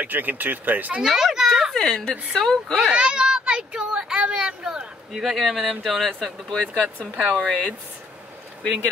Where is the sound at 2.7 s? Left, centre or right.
Centre.